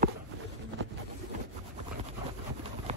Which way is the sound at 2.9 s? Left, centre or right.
Centre.